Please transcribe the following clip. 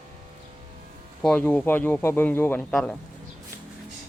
พออยู่พออยู่พอเบิ่งอยู่บัดนี้ตัดแล้ว